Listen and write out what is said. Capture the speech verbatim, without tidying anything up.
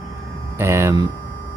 Um,